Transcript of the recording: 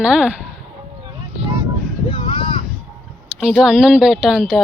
ಇದು ಅಣ್ಣನ ಬೆಟ್ಟ ಅಂತ.